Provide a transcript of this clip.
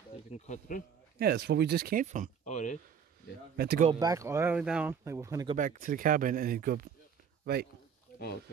You can cut through? Yeah, that's where we just came from. Oh, it is? Yeah. We have to go back all the way down. Like we're gonna go back to the cabin and then go right. Oh, okay.